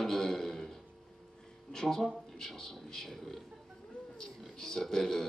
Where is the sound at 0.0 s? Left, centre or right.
Centre.